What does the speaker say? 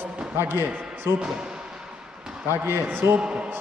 Tak jest, super. Tak jest, super.